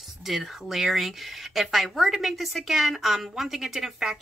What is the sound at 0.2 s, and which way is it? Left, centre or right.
Speech, centre.